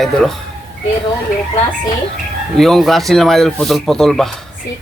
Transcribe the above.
Idol, oh. Pero yung klase, Yung klase nila mga idol, putol-putol ba?